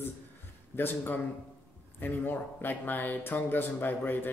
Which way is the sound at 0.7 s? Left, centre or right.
Left.